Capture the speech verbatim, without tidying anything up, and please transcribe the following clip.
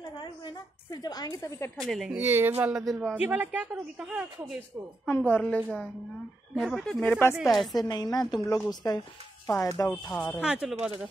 लगाए हुए हैं ना, फिर जब आएंगे तब इकट्ठा ले लेंगे। ये वाला दिलवा दो। ये वाला क्या करोगी, कहाँ रखोगे इसको? हम घर ले जाएंगे। मेरे पास मेरे पास पैसे नहीं ना, तुम लोग उसका फायदा उठा रहे हो। हाँ चलो बहुत ज्यादा।